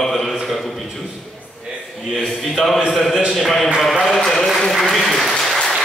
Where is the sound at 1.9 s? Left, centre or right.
Centre.